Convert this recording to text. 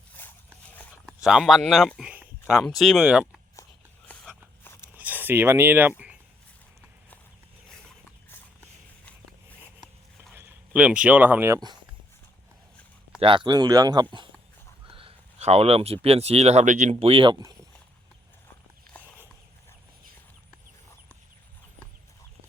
3 วันนะครับ3-4 มือครับ4 วันนี้นะครับ เริ่มเขียวแล้วครับนี่ครับ จากเหลืองๆครับ เขาเริ่มสิเปลี่ยนสีแล้วครับ ได้กินปุ๋ยครับ